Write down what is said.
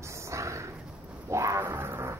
Yeah.